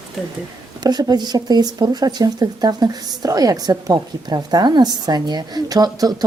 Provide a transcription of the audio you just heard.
Wtedy. Proszę powiedzieć, jak to jest poruszać się w tych dawnych strojach z epoki, prawda, na scenie? To